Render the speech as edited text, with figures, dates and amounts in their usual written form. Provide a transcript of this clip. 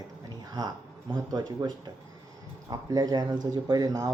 आणि हा महत्त्वाची गोष्ट, आपल्या चॅनलचं जे पहिले नाव.